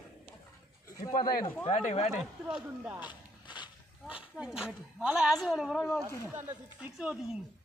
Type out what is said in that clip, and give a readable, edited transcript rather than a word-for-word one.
25 batting batting.